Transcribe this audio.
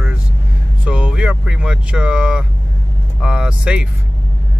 So we are pretty much safe.